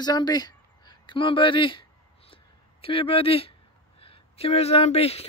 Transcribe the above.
Zombie. Come on, buddy. Come here, buddy. Come here, zombie.